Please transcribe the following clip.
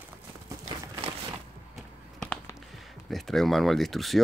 Les trae un manual de instrucciones.